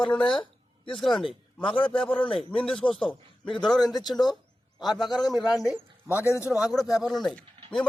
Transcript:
పేపర్లు ఉన్నాయా? తీసుకురండి. మాకు కూడా పేపర్లు ఉన్నాయి, మేము తీసుకొస్తాం. మీకు దొరకరు ఎంత ఇచ్చిండో ఆ ప్రకారంగా మీరు రండి. మాకేం ఇచ్చిండో మాకు కూడా పేపర్లు ఉన్నాయి, మేము.